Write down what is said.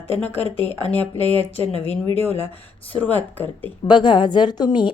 प्रार्थना करते आणि आपल्या याच्या नवीन व्हिडिओला सुरुवात करते. बघा, जर तुम्ही